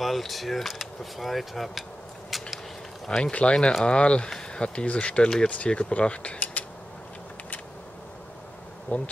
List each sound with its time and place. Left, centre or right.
0.0 s speech: centre
2.3 s a sound: centre
3.1 s speech: centre
8.9 s bee: left